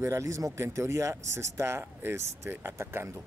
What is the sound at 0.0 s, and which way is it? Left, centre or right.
Speech, right.